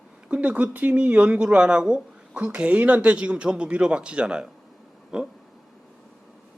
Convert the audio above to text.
근데 그 팀이 연구를 안 하고 그 개인한테 지금 전부 밀어박치잖아요. 어?